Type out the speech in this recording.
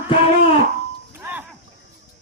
Colok.